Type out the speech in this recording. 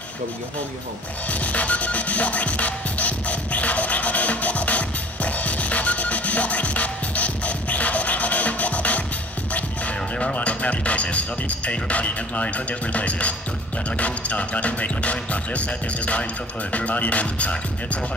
But when you're home, you're home. There are lots of happy places. The beats take your body and mind to different places. Don't let the groove stop. Got to make the joint rock. This set is designed to put your body in shock. It's so